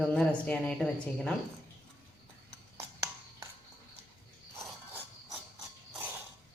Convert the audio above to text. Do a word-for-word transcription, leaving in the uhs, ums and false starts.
ഒന്ന് റെസ്റ്റ് ചെയ്യാനായിട്ട് വെച്ചേക്കണം.